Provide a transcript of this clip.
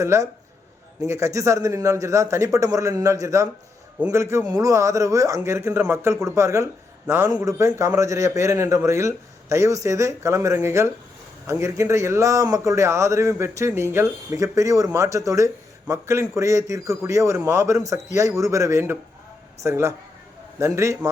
நீங்கள் கட்சி சார்ந்து நின்னாலும் சரி தான், தனிப்பட்ட முறையில் நின்னாலும் சரி தான், உங்களுக்கு முழு ஆதரவு அங்கே இருக்கின்ற மக்கள் கொடுப்பார்கள். நானும் கொடுப்பேன். காமராஜரையா பேரன் என்ற முறையில் தயவு செய்து களமிறங்குங்கள். அங்கே இருக்கின்ற எல்லா மக்களுடைய ஆதரவையும் பெற்று நீங்கள் மிகப்பெரிய ஒரு மாற்றத்தோடு மக்களின் குறையை தீர்க்கக்கூடிய ஒரு மாபெரும் சக்தியாய் உருபெற வேண்டும். சரிங்களா? நன்றி.